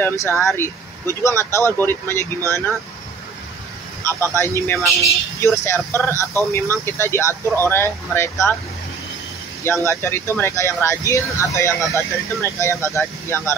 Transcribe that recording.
Dalam sehari. Gue juga nggak tahu algoritmanya gimana. Apakah ini memang pure server atau memang kita diatur oleh mereka. Yang gacor itu mereka yang rajin, atau yang nggak gacor itu mereka yang nggak.